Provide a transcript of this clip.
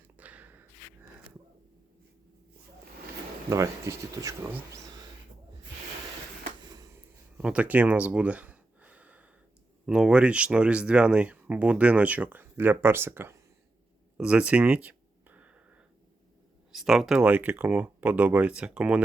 Давай кіхтіточку назад. Отакий у нас буде новорічно-різдвяний будиночок для персика. Зацініть. Ставте лайки, кому подобається, кому не.